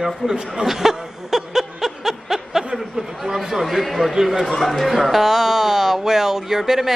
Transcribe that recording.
I put it on. I haven't put the gloves on yet, but I do have them in the car. Ah, well, you're a better man.